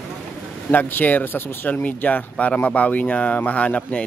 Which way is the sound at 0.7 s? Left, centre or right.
Left.